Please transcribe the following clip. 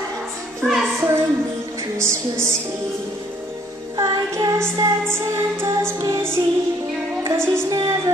You'll find me Christmas Eve. I guess that Santa's busy, 'cause he's never.